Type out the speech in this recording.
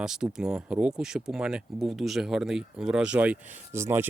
Наступного року, щоб у мене був дуже гарний врожай. Значить,